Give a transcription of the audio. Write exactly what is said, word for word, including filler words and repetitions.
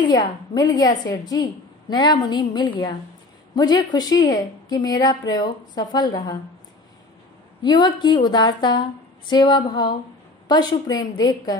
गया, मिल गया सेठ जी, नया मुनीम मिल गया। मुझे खुशी है कि मेरा प्रयोग सफल रहा। युवक की उदारता, सेवा भाव, पशु प्रेम देखकर।